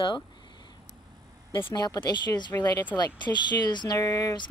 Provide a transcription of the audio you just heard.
This may help with issues related to like tissues, nerves,